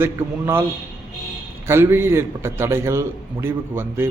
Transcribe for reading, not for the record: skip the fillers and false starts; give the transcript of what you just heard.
இதற்கு முன்னால் கல்வியில் ஏற்பட்ட தடைகள் முடிவுக்கு வந்து.